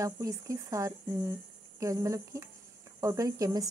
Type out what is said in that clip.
आपको इसके सार मतलब कि ऑर्गेनिक केमिस्ट्री।